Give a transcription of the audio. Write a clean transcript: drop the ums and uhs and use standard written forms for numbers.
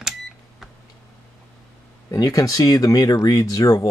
And you can see the meter reads 0 volts.